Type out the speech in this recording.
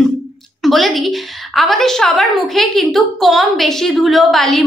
বলে দিই, আমাদের সবার মুখে কিন্তু কম বেশি ধুলো বালি।